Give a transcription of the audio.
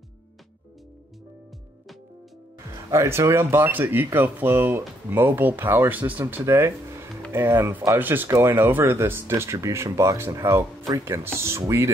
All right, so we unboxed the EcoFlow mobile power system today, and I was just going over this distribution box and how freaking sweet